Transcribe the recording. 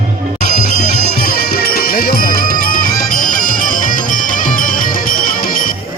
લઈ જાઓ.